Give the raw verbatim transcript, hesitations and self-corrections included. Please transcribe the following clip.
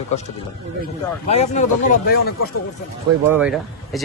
কষ্ট দিলাম। ভাই, আপনাকে ধন্যবাদ ভাই, অনেক কষ্ট করছেন। কই বড় ভাইরা? এই যে।